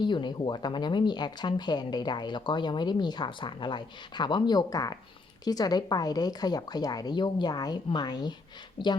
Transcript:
อยู่ในหัว แต่มันยังไม่มีaction plan ใด ๆ แล้วก็ยังไม่ได้มีข่าวสารอะไร ถามว่ามีโอกาสที่จะได้ไปได้ขยับขยายได้โยกย้ายไหม ยัง